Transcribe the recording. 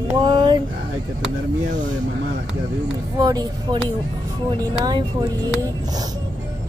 One. Hay que tener miedo de mamá que hace uno. 40, 40, 49, 48.